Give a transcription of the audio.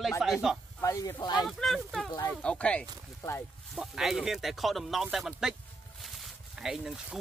លេងសើចអីសោះ បាយវាប្លែកប្លែក OK វាប្លែក បើឯងហ៊ានតែខកដំណំតែបន្តិចឯងនឹងឈួ។